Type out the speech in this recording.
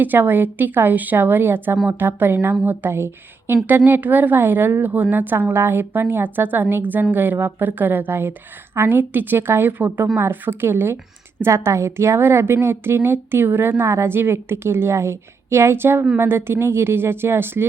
तिच्या वैयक्तिक आयुष्यावर याचा मोठा परिणाम होत आहे. इंटरनेटवर व्हायरल होणं चांगलं आहे, पण याचाच अनेक जण गैरवापर करत आहेत आणि तिचे काही फोटो मॉर्फ केले जात आहेत. यावर अभिनेत्रीने तीव्र नाराजी व्यक्त केली आहे. एआयच्या मदतीने गिरिजाचे अश्लील.